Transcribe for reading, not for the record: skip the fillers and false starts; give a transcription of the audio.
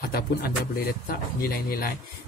Ataupun anda boleh letak nilai-nilai.